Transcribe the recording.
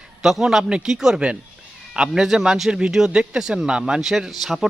তখন আপনি কি করবেন? আপনি যে মানুষের ভিডিও দেখতেছেন না, মানুষের সাপোর্ট।